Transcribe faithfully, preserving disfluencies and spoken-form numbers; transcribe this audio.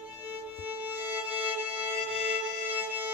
(no speech)